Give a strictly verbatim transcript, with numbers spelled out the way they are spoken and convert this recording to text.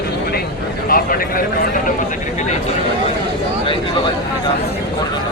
ఆ particular counter number దగ్గరికి వెళ్ళి. ఇవ్వవలసిందిగా.